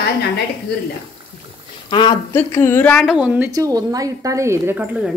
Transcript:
രണ്ടായിട്ട് കീറില്ല. അത് കീറാണ്ട് ഒന്നിച്ച് ഒന്നായി ഇട്ടാലേ ഇതിനെക്കാട്ടിലും.